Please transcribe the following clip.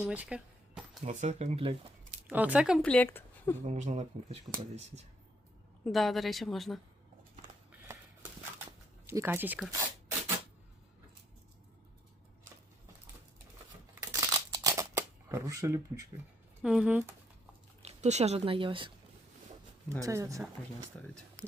Сумочка. Оце комплект. Оце комплект. Это можно на курточку повесить. Да, до речі, можна. І качечка. Хорошая липучка. Угу. Тут ще ж одна є ось. Да, я знаю, можно оставить.